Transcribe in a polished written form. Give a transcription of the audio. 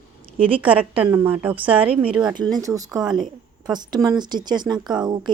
ఇది కరెక్ట్ అన్నమాట. ఒకసారి మీరు అట్లనే చూసుకోవాలి. ఫస్ట్ మనం స్టిచ్ చేసినాక ఓకే.